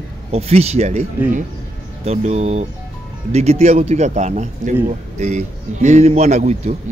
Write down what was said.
Officially, tondũ ndingĩtiga gũtuĩka kana. Nĩguo. Ĩĩ, niĩ nĩ mwana gwitũ.